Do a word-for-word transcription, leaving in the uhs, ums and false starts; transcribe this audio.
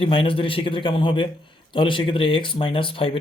Minus ধরি, সেক্ষেত্রে কেমন হবে? তাহলে সেক্ষেত্রে x minus five.